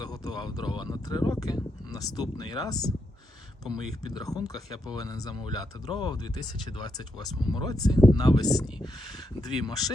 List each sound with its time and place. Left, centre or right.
0.0 s speech: centre
3.6 s speech: centre
4.1 s speech: centre